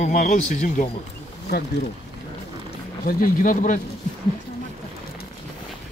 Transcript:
В мороз сидим дома. Как беру? За деньги надо брать.